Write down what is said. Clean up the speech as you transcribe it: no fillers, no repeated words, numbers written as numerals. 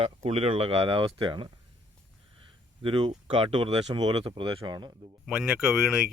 കുളിരുള്ള കാലാവസ്ഥയാണ്. ഇതൊരു കാട്ടുപ്രദേശം പോലത്തെ പ്രദേശമാണ്. മഞ്ഞൊക്കെ വീണ്.